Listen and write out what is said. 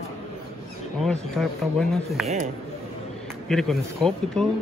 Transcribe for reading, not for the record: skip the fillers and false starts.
Oh, eso está bueno ese. Yeah. Viene con scope y todo.